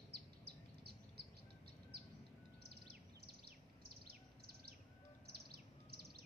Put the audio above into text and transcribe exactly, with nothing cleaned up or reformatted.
(no speech)